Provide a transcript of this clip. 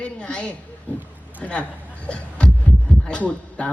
เล่นไงนะ ให้พูดตาม